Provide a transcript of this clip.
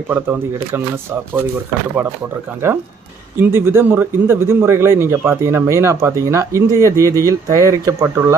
படத்தை வந்து எடுக்கணும்னு தற்போதைக்கு ஒரு கட்டுப்பாடை போட்டிருக்காங்க. இந்த விதிமுறைகளை நீங்கள் பார்த்தீங்கன்னா மெயினாக பார்த்தீங்கன்னா இன்றைய தேதியில் தயாரிக்கப்பட்டுள்ள